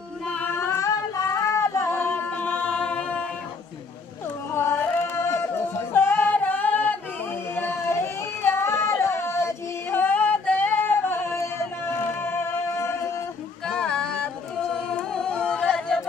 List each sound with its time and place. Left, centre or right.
0.5 s singing: left
0.7 s child singing: left
2.4 s music: left
5.1 s music: left
5.9 s singing: left
7.5 s a sound: left
9.8 s singing: left
12.2 s music: left
13.7 s a sound: centre
15.0 s singing: centre